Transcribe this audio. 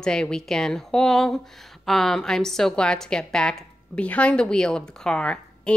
Day weekend haul. I'm so glad to get back behind the wheel of the car.